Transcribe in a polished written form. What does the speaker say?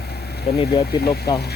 ตอนนี้เหลือติดลบ 9